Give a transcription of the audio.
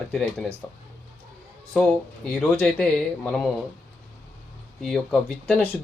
భారతీ రైతు నేస్తం. సో ఈరోజైతే మనము ఈ యొక్క విత్తన శుద్ధి.